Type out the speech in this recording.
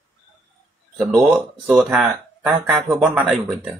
សំណួរសួរថាតើការធ្វើបុណ្យបានអីមកវិញទៅ?